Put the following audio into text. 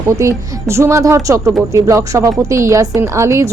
সভাপতি ঝুমাধর চক্রবর্তী, ব্লক সভাপতি ইয়াসিন আলী,